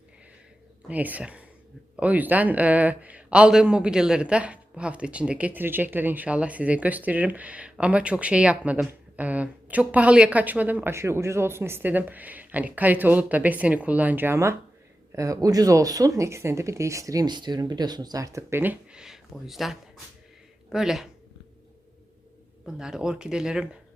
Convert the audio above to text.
Neyse. O yüzden aldığım mobilyaları da bu hafta içinde getirecekler. İnşallah size gösteririm. Ama çok şey yapmadım. Çok pahalıya kaçmadım. Aşırı ucuz olsun istedim. Hani kalite olup da 5 sene kullanacağıma ucuz olsun. İkisini de bir değiştireyim istiyorum. Biliyorsunuz artık beni. O yüzden böyle. Bunlar da orkidelerim.